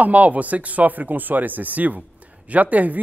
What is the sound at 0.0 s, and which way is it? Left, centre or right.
Speech, right.